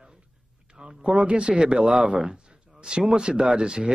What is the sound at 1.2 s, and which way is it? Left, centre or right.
A man's voice, right.